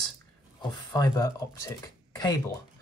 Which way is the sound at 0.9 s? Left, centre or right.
Centre.